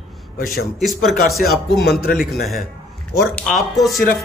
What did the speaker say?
वशम। इस प्रकार से आपको मंत्र लिखना है और आपको सिर्फ।